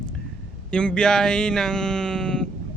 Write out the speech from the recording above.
Yung biyahe ng